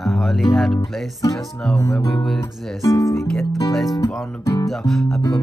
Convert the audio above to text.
I hardly had a place to just know where we would exist. If we get the place we wanna be though. I put